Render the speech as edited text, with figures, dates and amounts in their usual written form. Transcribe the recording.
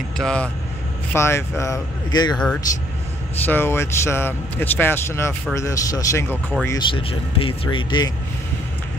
5 gigahertz. So it's fast enough for this single core usage in P3D.